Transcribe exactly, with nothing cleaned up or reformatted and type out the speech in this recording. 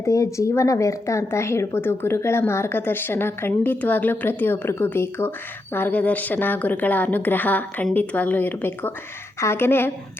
ಜೀವನ ವ್ಯರ್ಥ ಅಂತ ಹೇಳ್ಬೋದು. ಗುರುಗಳ ಮಾರ್ಗದರ್ಶನ ಖಂಡಿತವಾಗ್ಲೂ ಪ್ರತಿಯೊಬ್ಬರಿಗೂ ಬೇಕು. ಮಾರ್ಗದರ್ಶನ, ಗುರುಗಳ ಅನುಗ್ರಹ ಖಂಡಿತವಾಗ್ಲೂ ಇರಬೇಕು. ಹಾಗೆಯೇ.